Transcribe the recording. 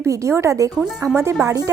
ভিডিওটা দেখুন, আমাদের বাড়িটা।